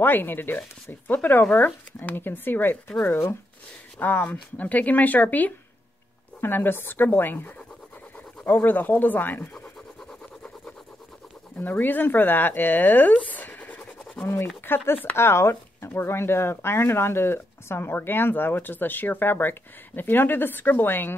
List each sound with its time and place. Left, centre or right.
0.0 s speech: left
11.6 s speech: left
14.2 s speech: left